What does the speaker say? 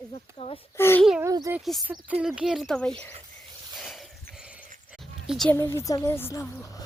Zapytałaś? Nie wiem, do jakiejś Giertowej. Idziemy, widzowie, znowu.